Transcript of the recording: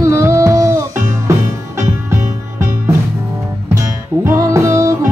Look, one look.